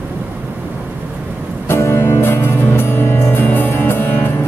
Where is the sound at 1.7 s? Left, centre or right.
Left.